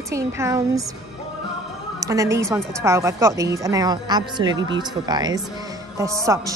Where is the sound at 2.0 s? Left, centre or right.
Centre.